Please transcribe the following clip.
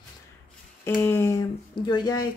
Yo ya he